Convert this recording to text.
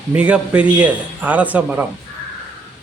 மிகப்பெரிய அரச மரம்.